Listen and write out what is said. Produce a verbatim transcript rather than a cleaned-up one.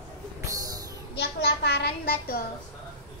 Dia kelaparan betul.